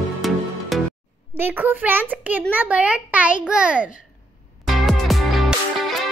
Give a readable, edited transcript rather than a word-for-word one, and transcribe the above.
देखो फ्रेंड्स, कितना बड़ा टाइगर।